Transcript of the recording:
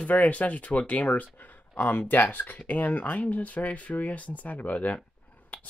Very essential to a gamer's desk, and I am just very furious and sad about it.